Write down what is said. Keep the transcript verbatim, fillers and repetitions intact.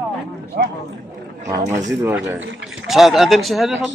اللهم زيد وبارك. شحال عندك شي حاجة؟